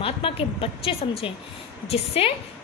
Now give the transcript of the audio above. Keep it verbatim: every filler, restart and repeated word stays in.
परमात्मा के बच्चे समझें, जिससे।